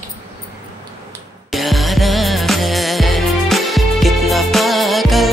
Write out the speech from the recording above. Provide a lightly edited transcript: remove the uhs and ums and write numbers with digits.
प्यारा है कितना पागल।